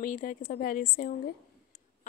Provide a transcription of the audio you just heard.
उम्मीद है कि सब खैरियत से होंगे।